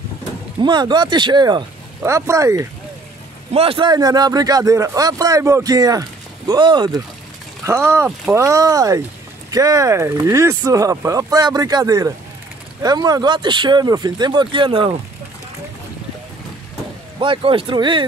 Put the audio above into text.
Mangote cheio, ó. Olha pra aí. Mostra aí, né? Não é uma brincadeira. Olha pra aí, boquinha. Gordo. Rapaz. Que é isso, rapaz. Olha pra aí a brincadeira. É mangote cheio, meu filho. Não tem boquinha, não. Vai construir?